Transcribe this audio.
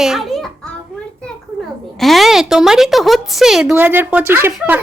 হ্যাঁ, তোমারই তো হচ্ছে 2025-এ।